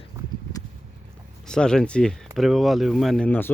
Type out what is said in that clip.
Саджанці прививали в мене на